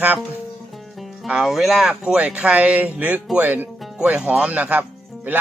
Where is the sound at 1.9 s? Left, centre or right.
Right.